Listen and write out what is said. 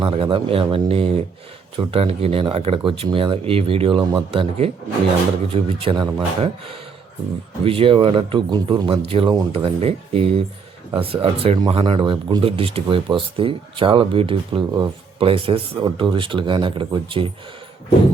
కదా, అవన్నీ చూడటానికి నేను అక్కడికి వచ్చి మీ ఈ వీడియోలో మొత్తానికి మీ అందరికీ చూపించాను అనమాట. విజయవాడ టు గుంటూరు మధ్యలో ఉంటుందండి. ఈ అటు సైడ్ మహానాడు వైపు, గుంటూరు డిస్టిక్ వైపు వస్తుంది. చాలా బ్యూటిఫుల్ ప్లేసెస్. టూరిస్టులు కానీ అక్కడికి వచ్చి.